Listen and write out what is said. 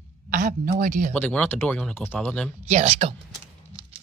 I have no idea. Well, they went out the door. You want to go follow them? Yeah, let's go.